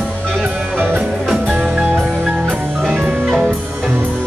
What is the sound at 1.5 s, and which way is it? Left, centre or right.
Music, right.